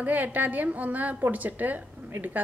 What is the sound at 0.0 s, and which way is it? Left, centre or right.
A woman's voice, right.